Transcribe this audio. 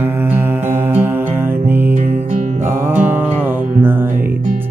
Shining all night.